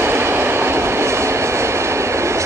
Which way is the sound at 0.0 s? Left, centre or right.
Right.